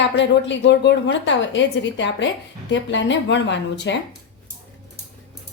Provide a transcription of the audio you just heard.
આપણે રોટલી ગોળ ગોળ વણતા હોય એ જ રીતે આપણે થેપલાને વણવાનું છે.